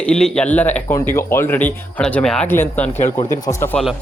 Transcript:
ಇಲ್ಲಿ ಎಲ್ಲರ ಅಕೌಂಟಿಗೂ ಆಲ್ರೆಡಿ ಹಣ ಜಮೆ ಆಗಲಿ ಅಂತ ನಾನು ಕೇಳ್ಕೊಡ್ತೀನಿ. First of all.